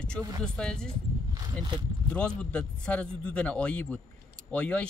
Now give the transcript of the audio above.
چوب بود دوستای عزیز، این دراز بود، در سر از دو دنه آیی بود. آیای.